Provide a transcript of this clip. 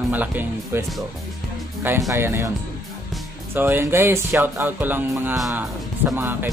Malaking pwesto. Kayang-kaya na yon. So ayan guys, shout out ko lang sa mga kaibigan.